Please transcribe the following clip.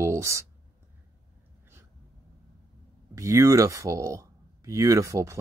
Beautiful, beautiful.